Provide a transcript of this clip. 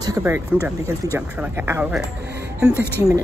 Took a break from jumping because we jumped for like an hour and 15 minutes.